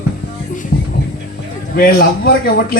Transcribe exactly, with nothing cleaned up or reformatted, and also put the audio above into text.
వీళ్ళెవ్వరికి ఇవ్వట్లేదు.